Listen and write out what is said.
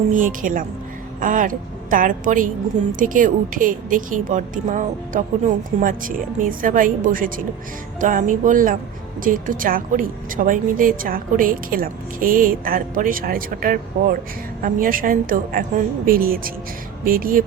ঘুমিয়ে খেলাম। আর তারপরেই ঘুম থেকে উঠে দেখি বড়দিমাও তখনও ঘুমাচ্ছে, মেজদাভাই বসেছিল। তো আমি বললাম যে একটু চা করি, সবাই মিলে চা করে খেলাম। খেয়ে তারপরে 6:30টার পর আমি আর সায়ন্ত এখন বেরিয়েছি। বেরিয়ে।